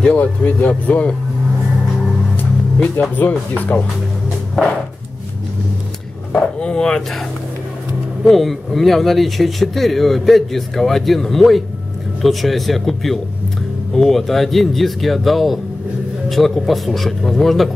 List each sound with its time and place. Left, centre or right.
0.0 s speech: left
3.0 s speech: left
4.6 s speech: centre
6.6 s speech: centre
8.3 s speech: centre